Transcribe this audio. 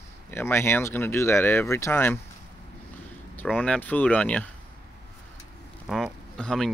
Yeah, my hand's gonna do that every time. Throwing that food on you. Oh, the humming.